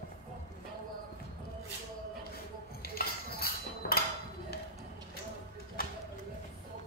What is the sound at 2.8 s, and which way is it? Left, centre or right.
Cutlery, left.